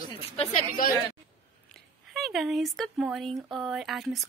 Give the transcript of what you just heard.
Hi guys, good morning. और आज मैं